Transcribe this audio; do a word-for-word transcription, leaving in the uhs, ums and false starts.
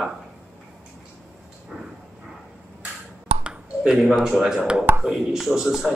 对乒乓球来讲，我可以说是菜。